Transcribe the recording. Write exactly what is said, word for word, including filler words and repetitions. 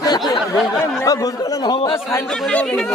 ঘোচ খালে নহ'ব।